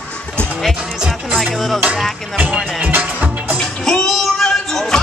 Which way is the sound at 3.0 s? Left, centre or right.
Right.